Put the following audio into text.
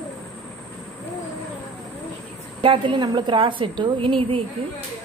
എല്ലാത്തിലും നമ്മൾ ക്രാസ് ഇട്ടു. ഇനി ഇതിലേക്ക്